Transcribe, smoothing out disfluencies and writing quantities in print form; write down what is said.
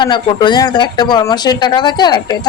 কোটো, জানো তো, একটা বরমাসের টাকা থাকে আর একটা।